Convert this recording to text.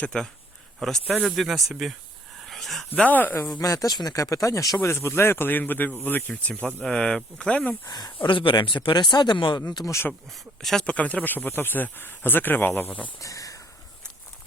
Бачите, росте людина собі. Да, в мене теж виникає питання, що буде з будлею, коли він буде великим цим кленом. Розберемося, пересадимо, ну, тому що зараз поки не треба, щоб воно все закривало воно.